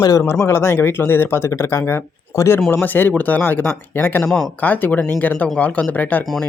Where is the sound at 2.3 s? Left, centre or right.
Left.